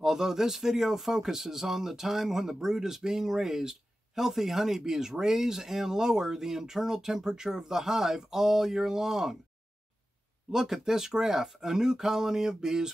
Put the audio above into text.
Although this video focuses on the time when the brood is being raised, healthy honeybees raise and lower the internal temperature of the hive all year long. Look at this graph. A new colony of bees